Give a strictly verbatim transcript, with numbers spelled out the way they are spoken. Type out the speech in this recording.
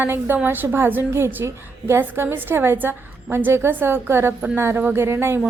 एकदम अशी भाजून घ्यायची. गॅस कमीच ठेवायचा, म्हणजे कसं करपणार वगैरे नाही.